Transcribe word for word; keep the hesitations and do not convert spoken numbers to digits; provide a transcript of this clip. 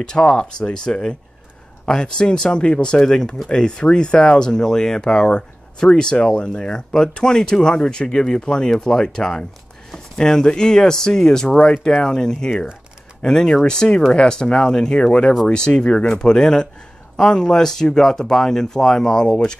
Tops, they say. I have seen some people say they can put a three thousand milliamp hour three cell in there, but twenty-two hundred should give you plenty of flight time. And the E S C is right down in here. And then your receiver has to mount in here, whatever receiver you're gonna put in it, unless you got the bind and fly model, which